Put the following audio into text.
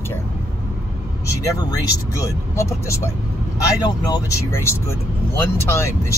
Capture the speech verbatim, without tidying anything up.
Care. She never raced good. Well, put it this way. I don't know that she raced good one time this